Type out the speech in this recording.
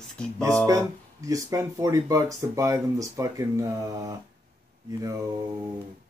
Skee ball. You spend $40 to buy them this fucking, you know,